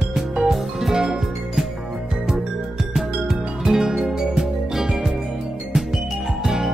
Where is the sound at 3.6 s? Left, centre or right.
Centre.